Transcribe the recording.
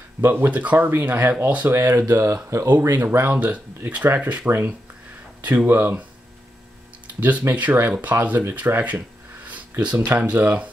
But with the carbine, I have also added an O-ring around the extractor spring to just make sure I have a positive extraction, because sometimes